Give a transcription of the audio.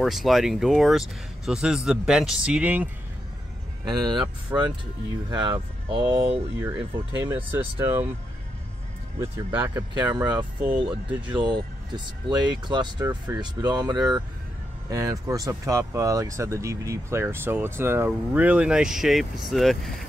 Sliding doors. So this is the bench seating, and then up front you have all your infotainment system with your backup camera, full digital display cluster for your speedometer, and of course up top, like I said, the DVD player. So it's in a really nice shape. It's the